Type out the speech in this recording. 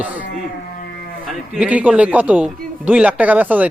বিক্রি করলে কত? 2 লাখ টাকা বেচা যায়।